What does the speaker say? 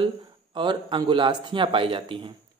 और अंगुलास्थियां पाई जाती हैं।